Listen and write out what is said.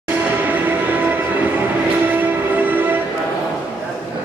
(no speech)